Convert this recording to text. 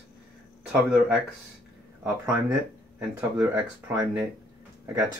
Tubular X Primeknit and Tubular X Primeknit. I got